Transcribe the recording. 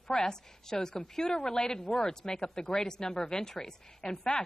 Press shows computer-related words make up the greatest number of entries. In fact,